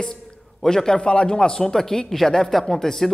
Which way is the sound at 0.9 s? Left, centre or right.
Left.